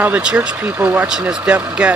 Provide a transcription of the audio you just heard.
All the church people watching this